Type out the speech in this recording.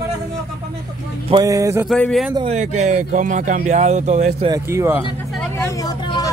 Pues eso estoy viendo de que cómo ha cambiado todo esto de aquí, va.